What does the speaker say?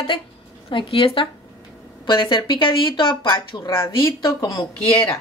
Aquí está. Puede ser picadito, apachurradito, como quiera.